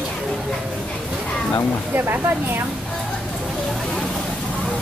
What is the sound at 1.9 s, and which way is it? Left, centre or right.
Speech, right.